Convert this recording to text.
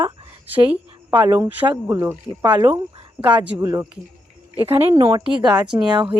সেই পালং শাকগুলোকে, পালং গাছগুলোকে। এখানে 9টি গাছ নেওয়া হয়ে।